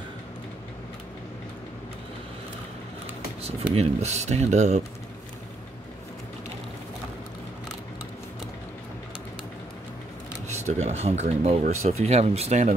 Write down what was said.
So if we get him to stand up, still got to hunker him over. So if you have him standing